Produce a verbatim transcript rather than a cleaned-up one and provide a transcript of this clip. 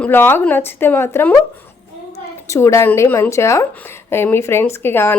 Vlog నచ్చితే మాత్రము చూడండి మంచిగా, మీ ఫ్రెండ్స్కి కానీ.